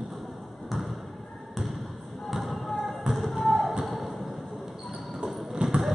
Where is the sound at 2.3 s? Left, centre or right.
Centre.